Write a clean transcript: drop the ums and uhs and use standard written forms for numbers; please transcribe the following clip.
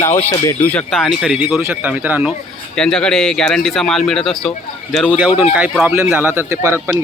अवश्य भेट देऊ शकता आणि खरेदी करू शकता मित्रांनो. त्यांच्याकडे गॅरंटीचा माल मिळत असतो. जर उद्या उठून काही प्रॉब्लेम झाला तर ते परत पण.